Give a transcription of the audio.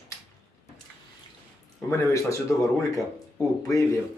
У мене вийшла чудова рулька у пиві.